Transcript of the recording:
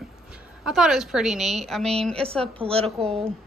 I thought it was pretty neat. I mean, it's a political